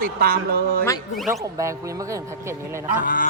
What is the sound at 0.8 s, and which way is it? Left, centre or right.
Speech, centre.